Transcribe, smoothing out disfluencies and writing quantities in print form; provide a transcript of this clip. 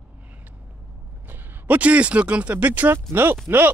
What you hear, Snookums? That big truck? Nope, nope.